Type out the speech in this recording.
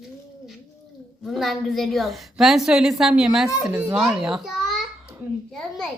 Bundan güzeli yok. Ben söylesem yemezsiniz var ya. Yemek.